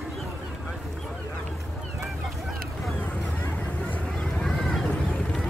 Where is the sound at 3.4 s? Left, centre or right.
Left.